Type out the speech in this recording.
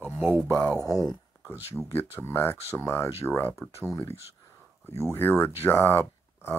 A mobile home, because you get to maximize your opportunities. You hear a job.